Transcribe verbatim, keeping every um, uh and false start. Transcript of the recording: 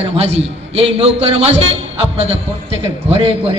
মাঝি, এই নৌকার মাঝি আপনাদের প্রত্যেকের ঘরে ঘরে।